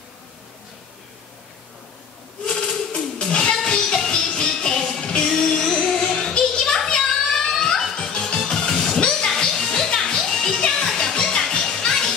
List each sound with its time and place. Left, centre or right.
2.4 s a sound: left
3.6 s music: centre
7.2 s a sound: centre
7.8 s music: centre
8.1 s music: left
8.4 s music: centre